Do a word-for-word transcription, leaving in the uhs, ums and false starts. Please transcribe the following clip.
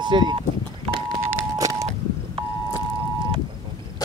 City.